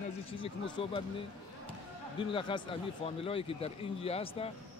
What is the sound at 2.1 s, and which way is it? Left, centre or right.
Speech, centre.